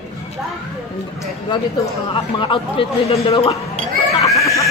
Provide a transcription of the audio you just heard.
Grabe ito, mga outfit nilang dalawa.